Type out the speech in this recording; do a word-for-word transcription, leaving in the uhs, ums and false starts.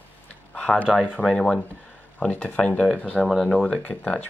hard drive from anyone. I'll need to find out if there's anyone I know that could actually.